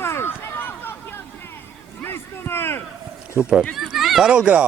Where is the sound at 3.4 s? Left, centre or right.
Centre.